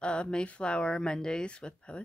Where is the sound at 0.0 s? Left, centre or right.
Centre.